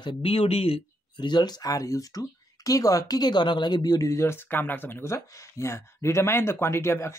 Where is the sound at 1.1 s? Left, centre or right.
Left.